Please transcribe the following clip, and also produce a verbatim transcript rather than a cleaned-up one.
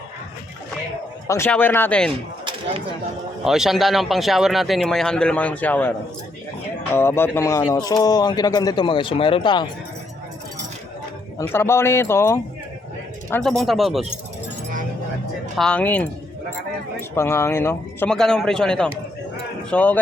Pang shower natin. O, isang daan ang pang shower natin, yung may handle mga shower. Oh, about ng mga ano. So, ang kinaganda ito mga guys, so mayroon ta. Ang trabaho nito, ano to bang trabaho, boss? Hangin. Panghangin, no? So, magkano ang presyo nito? So,